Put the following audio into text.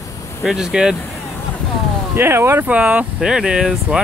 Bridge is good. Yeah, waterfall. There it is.